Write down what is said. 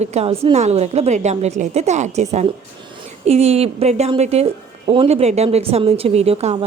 కావాల్సిన 4 రకాల బ్రెడ్ ఆమ్లెట్లు అయితే తయారు చేశాను. ఇది bread omelette, only bread ఆమ్లెట్కి సంబంధించిన వీడియో కావాలి.